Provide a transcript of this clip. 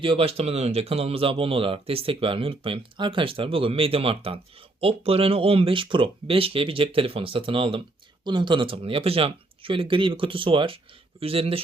Video başlamadan önce kanalımıza abone olarak destek vermeyi unutmayın. Arkadaşlar, bugün MediaMarkt'tan Oppo Reno 15 Pro 5G bir cep telefonu satın aldım. Bunun tanıtımını yapacağım. Şöyle gri bir kutusu var. Üzerinde